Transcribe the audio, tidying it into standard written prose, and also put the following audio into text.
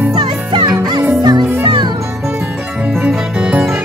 Eso, eso, eso.